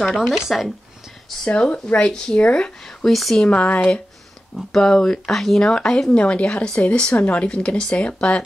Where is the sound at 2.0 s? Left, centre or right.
Left.